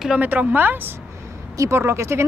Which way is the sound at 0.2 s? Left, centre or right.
Right.